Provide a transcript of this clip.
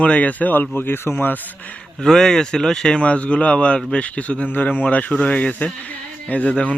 মরে গেছে, অল্প কিছু মাছ রয়ে গেছিল, সেই মাছগুলো আবার বেশ কিছুদিন ধরে মরা শুরু হয়ে গেছে। এই যে দেখুন।